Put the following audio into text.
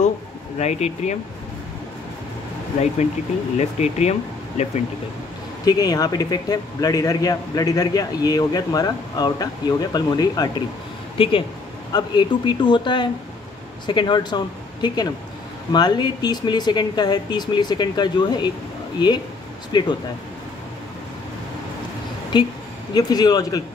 तो right atrium, right ventricle, left atrium, left ventricle, ठीक है। यहाँ पे डिफेक्ट है, ब्लड इधर गया, ब्लड इधर गया, ये हो गया तुम्हारा आओर्टा, ये हो गया पल्मोनरी आर्टरी, ठीक है। अब A2 P2 होता है second heart sound, ठीक है ना। मान लीजिए 30 मिली सेकेंड का है, 30 मिली सेकेंड का जो है एक ये स्प्लिट होता है, ठीक, ये फिजियोलॉजिकल।